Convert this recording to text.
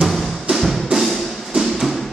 (no speech)